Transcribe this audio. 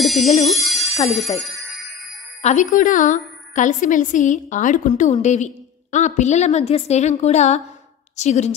పిల్లలు కలుగుతాయి. అవి కూడా కలిసిమెలిసి ఆడుకుంటూ ఉండేవి. ఆ పిల్లల మధ్య స్నేహం కూడా చిగురించింది.